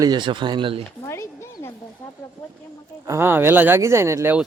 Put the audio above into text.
મળી જશે ફાઇનલી. મળી જ જાય ને બસ, આપણે પહોંચીએ કઈ. હા, વહેલા જાગી જાય ને એટલે એવું.